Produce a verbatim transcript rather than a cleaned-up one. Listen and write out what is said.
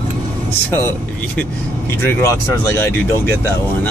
So if you, if you drink Rockstars like I do, don't get that one.